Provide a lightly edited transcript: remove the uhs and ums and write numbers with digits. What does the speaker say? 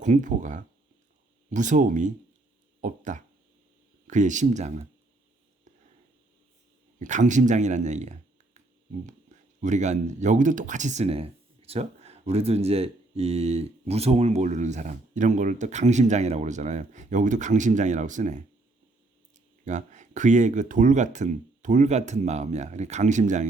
공포가, 무서움이 없다. 그의 심장은. 강심장이란 얘기야. 우리가 여기도 똑같이 쓰네. 그렇죠? 우리도 이제 이 무서움을 모르는 사람 이런 거를 또 강심장이라고 그러잖아요. 여기도 강심장이라고 쓰네. 그러니까 그의 그 돌 같은 마음이야. 강심장.